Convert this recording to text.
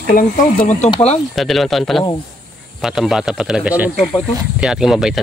Pa lang to, 2 taon pa lang. 2 taon pa lang. Oo. Batang-bata pa talaga siya. 2 taon pa ito. Tingnan natin kung mabait.